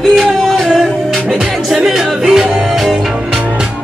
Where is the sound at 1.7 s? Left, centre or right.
Centre.